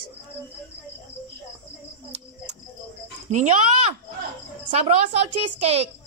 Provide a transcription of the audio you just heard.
Ninyo! Sabroso cheesecake.